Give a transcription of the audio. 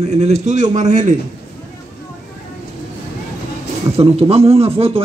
En el estudio Omar Geles. Hasta nos tomamos una foto.